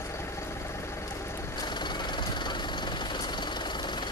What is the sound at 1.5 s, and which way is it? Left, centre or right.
Vehicle, left.